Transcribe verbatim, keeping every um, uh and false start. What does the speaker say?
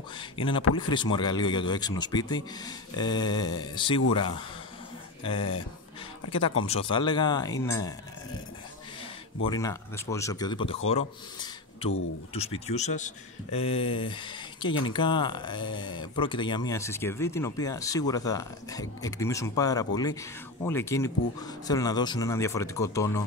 Είναι ένα πολύ χρήσιμο εργαλείο για το έξυπνο σπίτι. Ε, σίγουρα ε, αρκετά κομψό θα έλεγα. Είναι, ε, μπορεί να δεσπόζει σε οποιοδήποτε χώρο του, του σπιτιού σας. Ε, και γενικά ε, πρόκειται για μια συσκευή την οποία σίγουρα θα εκτιμήσουν πάρα πολύ όλοι εκείνοι που θέλουν να δώσουν έναν διαφορετικό τόνο.